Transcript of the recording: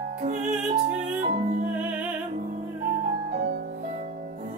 Que tu m'aimes.